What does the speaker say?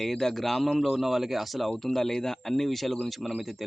లేదా గ్రామంలో ఉన్న వాళ్ళకి అసలు అవుతుందా లేదా అన్ని విషయాల గురించి మనమైతే.